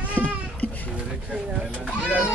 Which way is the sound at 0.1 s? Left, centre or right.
Left.